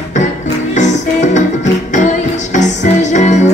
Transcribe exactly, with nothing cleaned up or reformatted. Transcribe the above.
Pra conhecer, pois que seja.